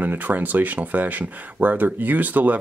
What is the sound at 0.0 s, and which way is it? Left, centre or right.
Speech, right.